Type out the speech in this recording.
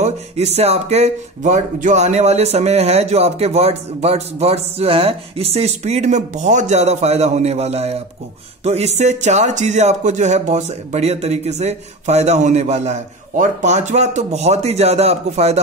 इससे आपके वर्ड जो आने वाले समय है, जो आपके वर्ड्स जो है, इससे स्पीड में बहुत ज्यादा फायदा होने वाला है आपको। तो इससे चार चीजें आपको जो है बहुत बढ़िया तरीके से फायदा होने वाला है। और पांचवा तो बहुत ही ज्यादा आपको फायदा।